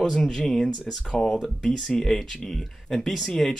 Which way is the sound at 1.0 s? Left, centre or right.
Centre.